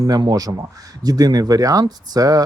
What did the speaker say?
Не можемо. Єдиний варіант — це.